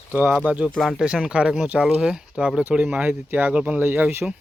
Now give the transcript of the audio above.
તો આ બાજુ પ્લાન્ટેશન ખારેકનું ચાલુ છે, તો આપણે થોડી માહિતી ત્યાં આગળ પણ લઈ આવીશું.